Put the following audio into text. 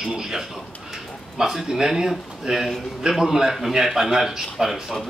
Γι' αυτό. Με αυτή την έννοια δεν μπορούμε να έχουμε μια επανάληψη του παρελθόντος.